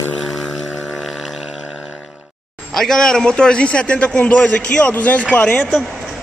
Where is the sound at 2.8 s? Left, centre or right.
Centre.